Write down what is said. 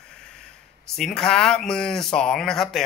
สินค้ามือสองนะครับแต่